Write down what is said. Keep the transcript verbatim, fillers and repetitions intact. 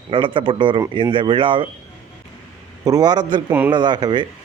நடத்தப்பட்டு வரும் இந்த விழா ஒரு வாரத்திற்கு முன்னதாகவே.